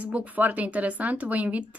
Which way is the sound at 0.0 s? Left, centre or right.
Right.